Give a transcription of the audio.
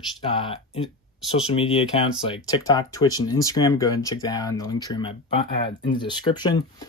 social media accounts like TikTok, Twitch, and Instagram. Go ahead and check that out in the link tree in the description.